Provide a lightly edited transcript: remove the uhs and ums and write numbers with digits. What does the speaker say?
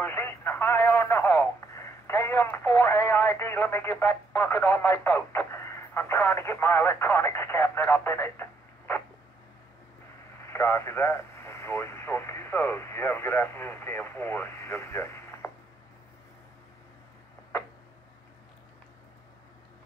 Was eating high on the hog. KM4AID, let me get back working on my boat. I'm trying to get my electronics cabinet up in it. Copy that. Enjoy the short QSOs. You have a good afternoon, KM4 UWJ.